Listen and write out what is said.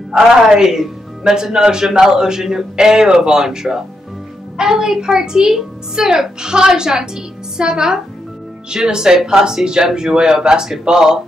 Aïe! Maintenant j'ai mal aux genoux et au ventre. Elle est partie? Ce n'est pas gentil, ça va? Je ne sais pas si j'aime jouer au basketball.